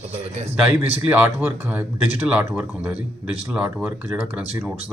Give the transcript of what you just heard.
پتہ لگیا؟ ڈائی basically art work ہے، digital art work ہوندا جی۔ Digital art work جیہڑا کرنسی نوٹس۔